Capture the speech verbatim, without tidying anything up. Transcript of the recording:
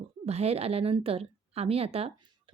बाहेर आल्यानंतर आम्ही आता.